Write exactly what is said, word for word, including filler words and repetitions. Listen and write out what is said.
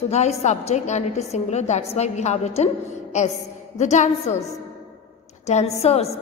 Sudha is subject and it is singular, that's why we have written S. The dancers. Dancers.